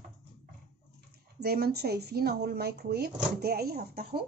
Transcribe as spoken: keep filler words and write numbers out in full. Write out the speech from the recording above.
زي ما أنتم شايفين اهو الميكروويف بتاعي هفتحه.